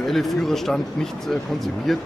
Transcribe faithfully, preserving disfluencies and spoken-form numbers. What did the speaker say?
Führerstand nicht äh, konzipiert.